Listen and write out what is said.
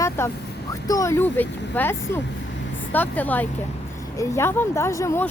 Ребята, хто любить весну, ставте лайки. Я вам даже можу.